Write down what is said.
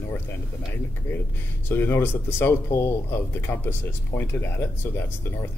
North end of the magnet created. So you'll notice that the south pole of the compass is pointed at it, so that's the north.